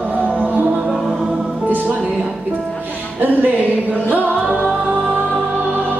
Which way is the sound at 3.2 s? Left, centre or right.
Right.